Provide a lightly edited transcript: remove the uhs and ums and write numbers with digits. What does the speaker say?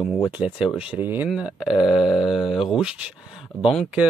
هو 23 غشت. Donc.